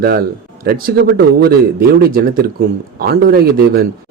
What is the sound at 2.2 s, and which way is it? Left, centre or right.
A man's voice, right.